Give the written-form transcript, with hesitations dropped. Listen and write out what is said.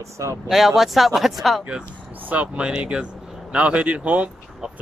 What's up? Yeah, what's up, what's up? What's up, my niggas? Now heading home.